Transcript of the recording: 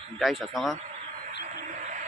गाइसहरूसँग।